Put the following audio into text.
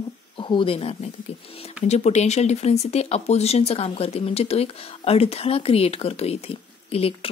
होऊ देणार नाहीत. ओके, म्हणजे पोटेन्शियल डिफरन्स इथे अपोजिशनचं काम करते, म्हणजे तो एक अडथळा क्रिएट करतो इथे.